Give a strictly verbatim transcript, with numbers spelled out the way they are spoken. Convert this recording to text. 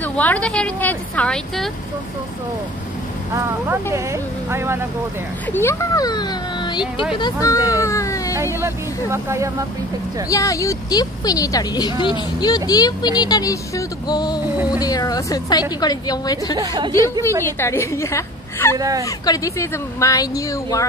World Heritage Site. そうそうそう。Uh, one day I wanna go there. いやー、行ってください。 I never been to Wakayama Prefecture. Yeah, you definitely, you definitely should go there. 最近これ覚えちゃう。Definitely, yeah. You learn. これ this is my new word.